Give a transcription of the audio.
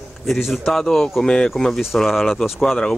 Il risultato, come ha visto la tua squadra?